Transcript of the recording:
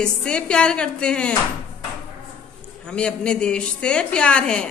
से प्यार करते हैं। हमें अपने देश से प्यार है।